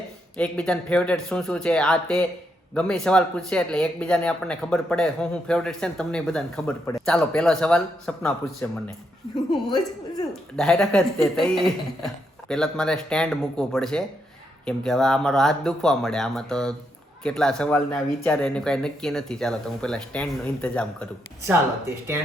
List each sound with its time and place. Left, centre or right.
0.3 s speech: centre
10.6 s speech: centre
21.4 s speech: centre